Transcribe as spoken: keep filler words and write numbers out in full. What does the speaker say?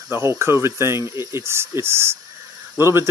The whole COVID thing, it, it's, it's a little bit